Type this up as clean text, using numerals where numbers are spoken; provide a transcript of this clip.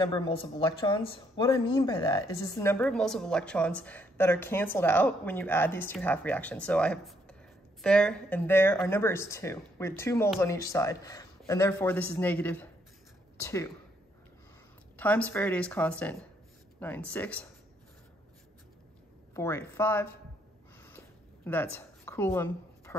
Number of moles of electrons. What I mean by that is it's the number of moles of electrons that are canceled out when you add these two half reactions. So I have there and there, our number is 2. We have 2 moles on each side, and therefore this is negative 2 times Faraday's constant, 96485. That's coulomb per